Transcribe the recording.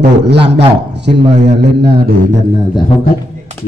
Bộ Làng Đỏ xin mời lên để nhận giải phong cách.